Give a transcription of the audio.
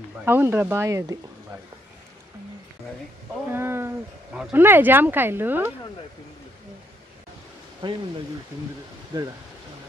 అవునరా బాయ్ అది. ఉన్నాయా జామకాయలు? పైన ఉన్నాయి చూడు.